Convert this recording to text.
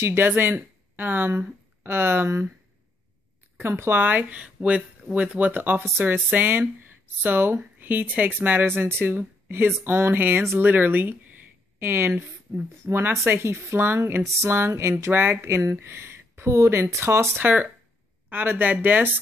She doesn't comply with what the officer is saying. So he takes matters into his own hands, literally. And when I say he flung and slung and dragged and pulled and tossed her out of that desk.